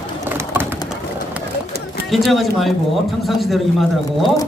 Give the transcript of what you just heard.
긴장하지 말고 평상시대로 임하더라고.